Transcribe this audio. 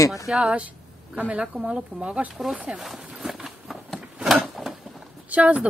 Matjaž, kaj mi lahko malo pomagaš, prosim? Čas.